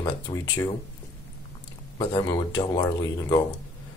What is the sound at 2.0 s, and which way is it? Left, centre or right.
Speech, centre.